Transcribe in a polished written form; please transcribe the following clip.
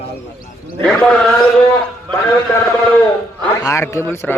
Number 4 Bandi. 6 cables.